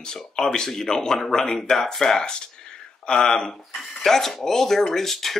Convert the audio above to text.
So obviously you don't want it running that fast. That's all there is to